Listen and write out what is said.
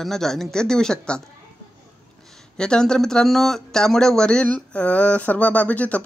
Joining ते देऊ शकतात. याच्यानंतर मित्रांनो, त्यामुळे वरील सर्व बाबीची.